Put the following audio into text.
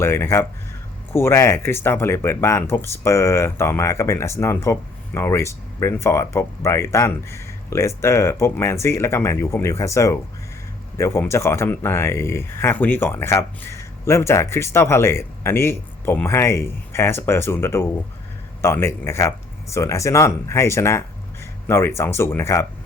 เลยนะครับ คู่แรกคริสตัลพาเลซเปิดบ้านพบสเปอร์ ต่อมาก็เป็นอาร์เซนอลพบนอริชเบรนท์ฟอร์ดพบไบรตันเลสเตอร์พบแมนซีและก็แมนยูพบนิวคาสเซิล เดี๋ยวผมจะขอทำนาย 5 คู่นี้ก่อนนะครับ เริ่มจากคริสตัลพาเลซอันนี้ผมให้แพ้สเปอร์0ประตูต่อ1นะครับ ส่วนอาร์เซนอลให้ชนะ นอริช2-0นะครับ